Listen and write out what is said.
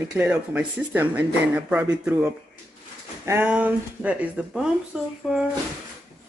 It cleared up for my system, and then I probably threw up. And that is the bump so far.